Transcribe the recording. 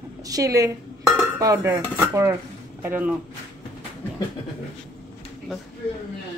Chili powder for, I don't know. Look.